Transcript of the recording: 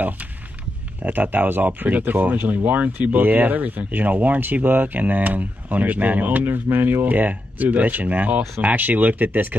I thought that was all pretty cool. The originally warranty book, you got everything. Original warranty book, and then owner's manual. Owner's manual. Yeah, it's bitching, man. Awesome. I actually looked at this because